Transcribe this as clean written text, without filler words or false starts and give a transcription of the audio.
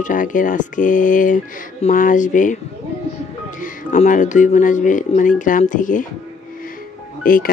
আগের। আজকে মা আসবে, আমার দুই বোন আসবে, মানে গ্রাম থেকে। এই।